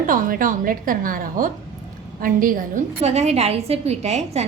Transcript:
Tomato omelette करणार आहोत अंडी घालून. बघा, हे डाळीचं पीठ आहे.